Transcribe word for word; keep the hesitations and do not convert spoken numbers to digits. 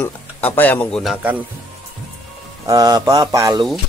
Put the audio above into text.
Apa ya, menggunakan uh, apa palu.